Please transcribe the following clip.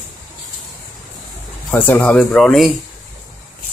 Faisal Habib Roni.